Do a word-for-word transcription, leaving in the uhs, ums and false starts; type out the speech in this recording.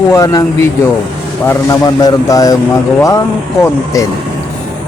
Kuha ng video para naman meron tayong magawang content.